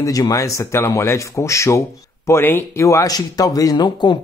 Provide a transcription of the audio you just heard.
Demais essa tela AMOLED, ficou um show. Porém, eu acho que talvez não.